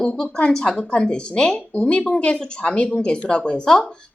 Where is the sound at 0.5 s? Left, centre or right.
Centre.